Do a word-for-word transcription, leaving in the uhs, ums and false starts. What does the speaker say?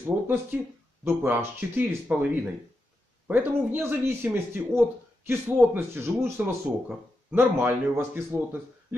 Кислотности до pH четыре с половиной. Поэтому вне зависимости от кислотности желудочного сока, нормальная у вас кислотность,